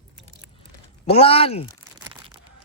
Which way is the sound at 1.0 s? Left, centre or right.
Centre.